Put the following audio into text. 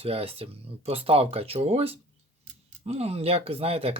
Связці. Поставка чогось. Ну, як, знаєте, як.